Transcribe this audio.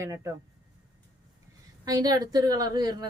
കേട്ടോ. അതിന്റെ അടുത്തൊരു കളർ വരുന്നത്.